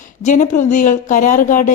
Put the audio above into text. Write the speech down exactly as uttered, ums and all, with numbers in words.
ജനപ്രതിനിധികൾ കരാറുകാരുടെ.